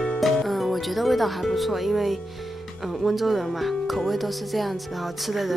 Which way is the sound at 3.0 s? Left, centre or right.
Centre.